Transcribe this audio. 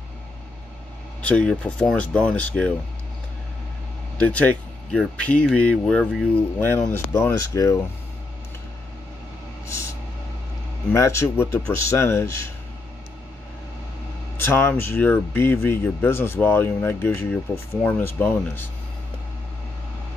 To your performance bonus scale. They take your PV wherever you land on this bonus scale, match it with the percentage, times your BV, your business volume, and that gives you your performance bonus.